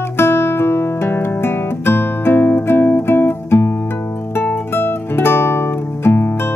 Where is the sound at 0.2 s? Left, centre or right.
Left.